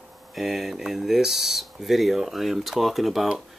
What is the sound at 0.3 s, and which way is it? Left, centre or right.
Speech, centre.